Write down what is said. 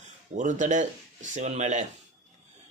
ஒரு தடை சிவன் மேலே.